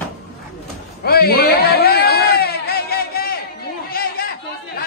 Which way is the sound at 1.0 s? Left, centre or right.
Left.